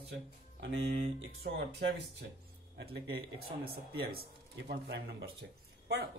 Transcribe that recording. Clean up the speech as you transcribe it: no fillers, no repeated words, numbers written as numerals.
છે અને 128 છે, એટલે કે 127, એ પણ પ્રાઇમ નંબર છે. પણ